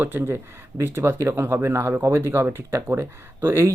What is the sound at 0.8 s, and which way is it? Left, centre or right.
Speech, right.